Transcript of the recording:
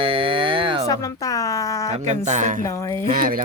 ว ซับน้ำตา ซับน้ำตา กันสักหน่อย ห้าไปแล้ว